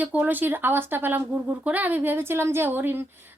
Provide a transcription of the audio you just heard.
কলসির আওয়াজটা পেলাম গুড় গুড় করে, আমি ভেবেছিলাম যে হরিণ।